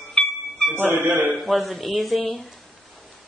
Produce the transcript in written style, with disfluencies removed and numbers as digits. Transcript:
Until he did it. Was it easy?